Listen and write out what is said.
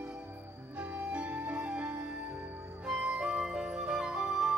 (no speech)